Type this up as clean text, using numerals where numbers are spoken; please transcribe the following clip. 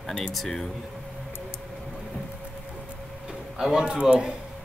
I need to. I want 2-0.